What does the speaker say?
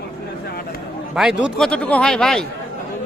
ভাই, দুধ কতটুকু হয় ভাই?